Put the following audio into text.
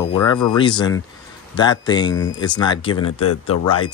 Whatever reason, that thing is not giving it the right